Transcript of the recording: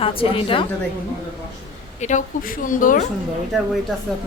আচ্ছা, এটা দেখেন, এটাও খুব সুন্দর। সুন্দর। এটার ওয়েট আছে।